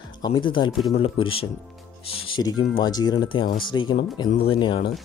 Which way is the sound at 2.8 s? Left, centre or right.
Centre.